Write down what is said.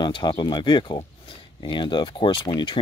On top of my vehicle. And of course, when you